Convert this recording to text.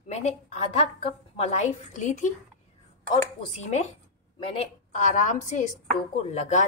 मैंने आधा कप मलाई ली थी और उसी में मैंने आराम से इस डो को लगा।